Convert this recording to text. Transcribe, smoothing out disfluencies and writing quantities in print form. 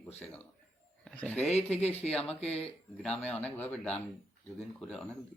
বসে গেল। সেই থেকে সে আমাকে গ্রামে অনেকভাবে দান যোগিন করে অনেক।